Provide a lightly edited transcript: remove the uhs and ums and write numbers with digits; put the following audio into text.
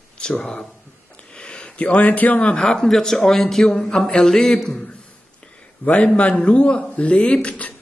zu haben. Die Orientierung am Haben wird zur Orientierung am Erleben, weil man nur lebt,